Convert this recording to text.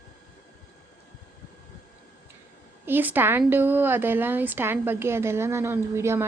ಈ ಸ್ಟ್ಯಾಂಡು ಅದೆಲ್ಲ, ಈ ಸ್ಟ್ಯಾಂಡ್ ಬಗ್ಗೆ ಅದೆಲ್ಲ ನಾನು ಒಂದು ವೀಡಿಯೋ.